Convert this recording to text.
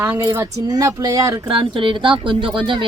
நாங்கள் இவ சின்ன பிள்ளையா இருக்கிறான்னு சொல்லிட்டு தான் கொஞ்சம் கொஞ்சம்.